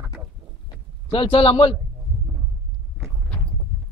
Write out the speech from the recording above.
चल चल अमोल.